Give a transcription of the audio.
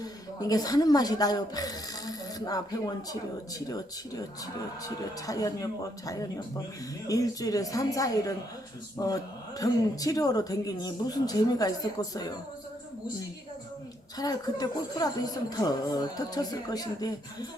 이게 사는 맛이 나요. 나 병원 치료, 치료, 치료, 치료, 치료, 자연요법, 자연요법. 일주일에 3, 4일은 병 치료로 댕기니 무슨 재미가 있었겠어요. 차라리 그때 골프라도 있으면 턱턱 쳤을 것인데.